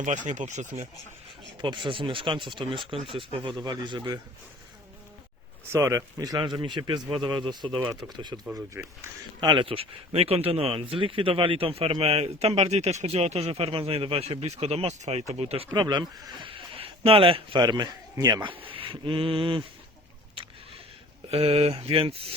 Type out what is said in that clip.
Właśnie poprzez mieszkańców, to mieszkańcy spowodowali, żeby... Sorry, myślałem, że mi się pies władował do stodoły, a to ktoś otworzył drzwi. Ale cóż, no i kontynuując, zlikwidowali tą fermę. Tam bardziej też chodziło o to, że ferma znajdowała się blisko domostwa i to był też problem. No ale fermy nie ma. Więc